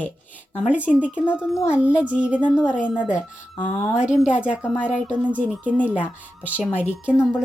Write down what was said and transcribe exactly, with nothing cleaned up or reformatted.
നമ്മൾ ചിന്തിക്കുന്നതൊന്നും അല്ല ജീവിതം എന്ന് പറയുന്നത്. ആരും രാജാക്കന്മാരായിട്ടൊന്നും ജനിക്കുന്നില്ല. പക്ഷെ മരിക്കും.